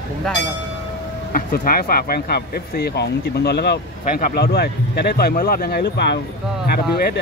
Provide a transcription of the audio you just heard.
ผมได้ครับ อ่ะสุดท้ายฝากแฟนคลับ FC ของจิตรเมืองนนท์แล้วก็แฟนคลับเราด้วย จะได้ต่อยมวยรอบยังไงหรือเปล่า ก็ RWS.